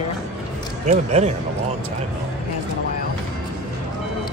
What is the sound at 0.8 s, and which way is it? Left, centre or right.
Speech, centre.